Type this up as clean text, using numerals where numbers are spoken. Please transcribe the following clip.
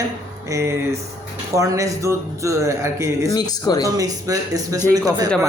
কর্নেস দুধ আর কি মিক্স করে। প্রথম যেই কফিটা।